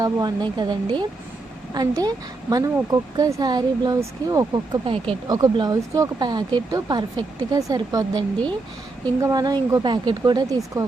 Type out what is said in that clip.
బాగున్నాయి కదండి. అంటే మనం ఒక్కొక్క శారీ బ్లౌజ్కి ఒక్కొక్క ప్యాకెట్, ఒక బ్లౌజ్కి ఒక ప్యాకెట్ పర్ఫెక్ట్గా సరిపోద్దండి. ఇంకా మనం ఇంకో ప్యాకెట్ కూడా తీసుకో.